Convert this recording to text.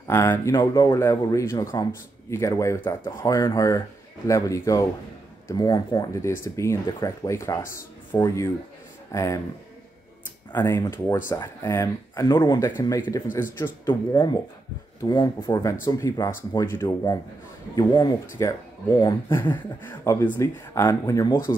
And, you know, lower level regional comps, you get away with that. The higher and higher level you go, the more important it is to be in the correct weight class for you, and aiming towards that. Another one that can make a difference is just the warm up. The warm up before event. Some people ask them, why do you do a warm up? You warm up to get warm, obviously, and when your muscles